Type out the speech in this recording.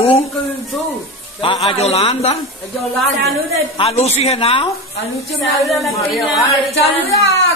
A Yolanda. A Lucy Genao. A Lucy. Saluda.